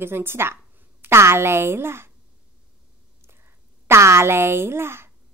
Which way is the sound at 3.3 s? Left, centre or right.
Right.